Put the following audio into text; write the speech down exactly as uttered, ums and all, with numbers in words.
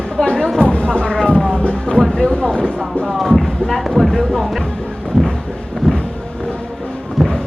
ขบวนริ้วธงคปรขบวนริ้วธงสกและขบวนริ้วธง